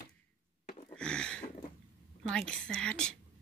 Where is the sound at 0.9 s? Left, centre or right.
Centre.